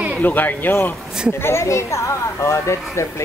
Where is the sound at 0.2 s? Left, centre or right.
Left.